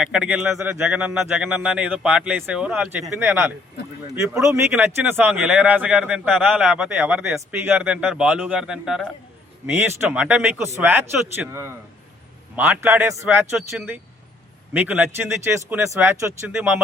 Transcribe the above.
ఎక్కడికి వెళ్ళినా సరే జగనన్న జగనన్న అని ఏదో పాటలు వేసేవారు, వాళ్ళు చెప్పింది వినాలి. ఇప్పుడు మీకు నచ్చిన సాంగ్ ఇళయరాజు గారు తింటారా, లేకపోతే ఎవరిది ఎస్పీ గారు తింటారు, బాలు గారు తింటారా, మీ ఇష్టం. అంటే మీకు స్వేచ్ఛ వచ్చింది, మాట్లాడే స్వేచ్ఛ వచ్చింది, మీకు నచ్చింది చేసుకునే స్వేచ్ఛ వచ్చింది. మమ్మల్ని.